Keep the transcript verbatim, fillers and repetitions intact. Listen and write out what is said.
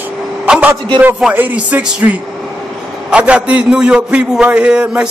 I'm about to get off on eighty-sixth Street. I got these New York people right here, Mexican.